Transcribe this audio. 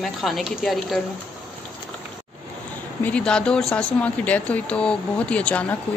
मैं खाने की तैयारी कर लूँ। मेरी दादो और सासू माँ की डेथ हुई तो बहुत ही अचानक हुई।